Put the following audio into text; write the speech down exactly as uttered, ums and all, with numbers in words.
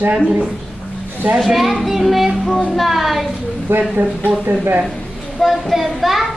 Щедрий, щедрий, Щедрий Миколаю, бо те- бо тебе бо тебе.